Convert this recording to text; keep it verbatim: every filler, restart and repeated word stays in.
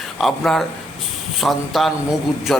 আপনার সন্তান মুখ উজ্জ্বল।